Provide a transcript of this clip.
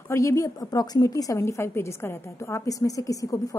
और ये भी अप्रॉक्सीमेटली 75 पेजेस का रहता है। तो आप इसमें से किसी को भी।